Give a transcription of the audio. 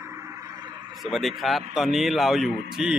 สวัสดีครับ ตอนนี้เราอยู่ที่